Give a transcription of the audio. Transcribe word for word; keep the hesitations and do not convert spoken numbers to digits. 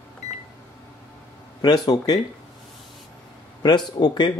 Press OK. Press OK.